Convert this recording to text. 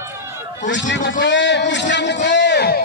कुश्ती मुको, कुश्ती मुको।